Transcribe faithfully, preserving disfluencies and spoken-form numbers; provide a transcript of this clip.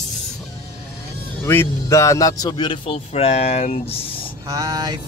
With the not so beautiful friends. Hi.